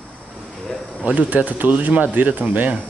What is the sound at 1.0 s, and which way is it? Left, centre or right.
Speech, right.